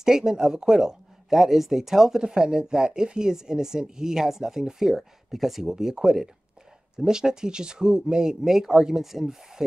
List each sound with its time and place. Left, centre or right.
0.0 s speech: centre
1.4 s speech: centre